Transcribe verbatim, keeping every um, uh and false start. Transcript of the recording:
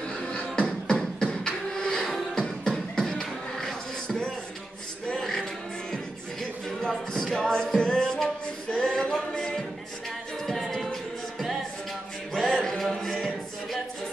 Cast a spell on me, spell on me. You hit me like the sky fell on me, fell on me. And I just let it you look well on me, well on me. So let's go.